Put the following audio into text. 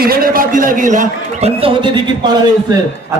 Raider बाद दिला गेला. पंच होते तिकीट पाळावे सर.